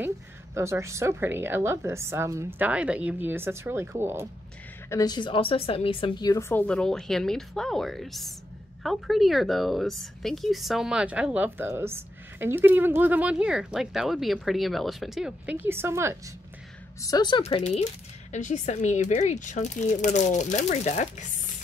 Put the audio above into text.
Those are so pretty. I love this die that you've used. That's really cool. And then she's also sent me some beautiful little handmade flowers. How pretty are those? Thank you so much. I love those. And you could even glue them on here. Like, that would be a pretty embellishment too. Thank you so much. So, so pretty. And she sent me a very chunky little memory dex.